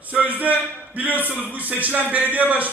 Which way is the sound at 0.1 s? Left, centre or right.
Right.